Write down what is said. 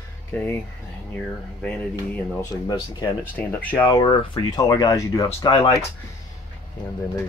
Okay, and your vanity and also your medicine cabinet, stand-up shower. For you taller guys, you do have a skylight. And then there